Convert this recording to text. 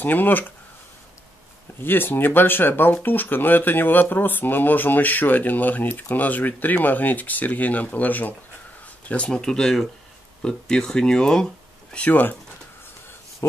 Немножко есть небольшая болтушка, но это не вопрос. Мы можем еще один магнитик. У нас же ведь три магнитика Сергей нам положил. Сейчас мы туда ее подпихнем. Все.